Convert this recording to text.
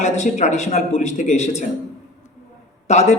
বাংলাদেশের traditional police থেকে এসেছেন, তাদের।